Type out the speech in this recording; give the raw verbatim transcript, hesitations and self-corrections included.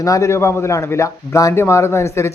പതിനാല് രൂപ മുതലാണ് വില. ബ്രാൻഡ് മാറുന്നതനുസരിച്ച്.